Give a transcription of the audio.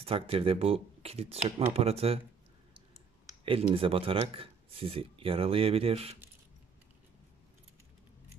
Takdirde bu kilit sökme aparatı elinize batarak sizi yaralayabilir.